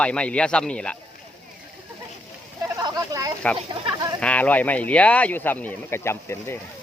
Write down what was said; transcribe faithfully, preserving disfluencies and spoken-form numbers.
อยไม่เหลือซ้ำนี่ล่ะ ครับ ห้าร้อยไม่เหลืออยู่ซ้ำนี่มันก็จำเป็นเด้.